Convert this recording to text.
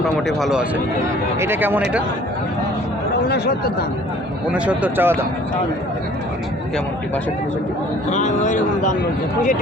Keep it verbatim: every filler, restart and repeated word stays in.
মোটামুটি ভালো আছে। এটা কেমন? এটা উনসত্তর দাম। উনসত্তর চাওয়া দাম। কেমন কি, বাষট্টি পঁয়ষট্টি? হ্যাঁ, ওইরকম দাম বলছে। পঁয়ষট্টি।